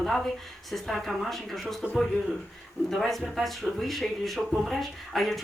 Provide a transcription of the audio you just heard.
Дали, сестра каже: "Машенька, що з тобою? Давай звертайся вище, і що помреш", а я.